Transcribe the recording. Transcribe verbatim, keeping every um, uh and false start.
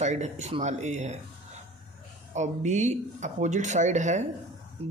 Side small ए है और B opposite side है।